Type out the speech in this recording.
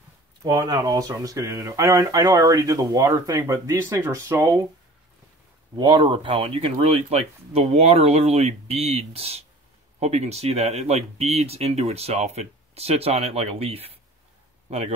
Well, not also. I'm just going to get into it. I know I already did the water thing, but these things are so water repellent. You can really, like, the water literally beads. Hope you can see that. It, like, beads into itself. It sits on it like a leaf. Then it goes.